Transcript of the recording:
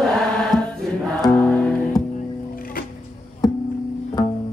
After 9.